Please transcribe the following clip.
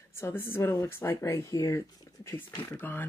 So this is what it looks like right here. The Trixie paper gone.